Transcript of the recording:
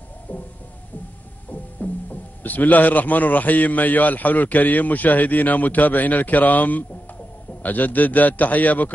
بسم الله الرحمن الرحيم. أيها الحول الكريم، مشاهدينا متابعينا الكرام، أجدد التحية بكم.